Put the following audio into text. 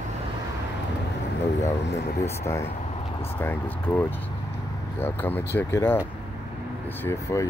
I know y'all remember this thing. This thing is gorgeous. Y'all come and check it out. It's here for you.